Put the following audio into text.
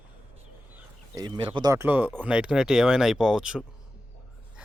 ఈ మిరప తోటలో నైట్కి నైట్ ఏమైనా అయిపోవచ్చు.